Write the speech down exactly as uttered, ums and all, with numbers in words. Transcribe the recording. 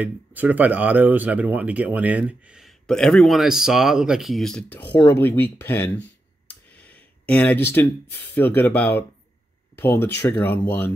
Certified autos, and I've been wanting to get one in. But every one I saw, it looked like he used a horribly weak pen. And I just didn't feel good about pulling the trigger on one.